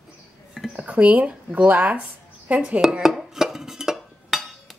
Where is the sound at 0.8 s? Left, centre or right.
Right.